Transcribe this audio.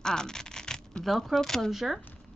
Velcro closure.